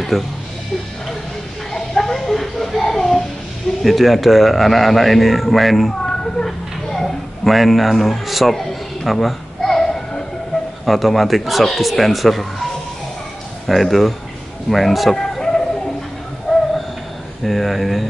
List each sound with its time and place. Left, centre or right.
0.1 s a man's voice: centre
1.7 s a sound: centre
3.8 s a man's voice: centre
6.0 s a sound: centre
9.0 s babbling: centre
10.9 s a man's voice: centre
13.7 s a man's voice: centre
15.1 s a sound: centre
17.4 s a man's voice: centre